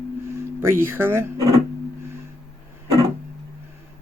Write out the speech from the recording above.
Поїхали.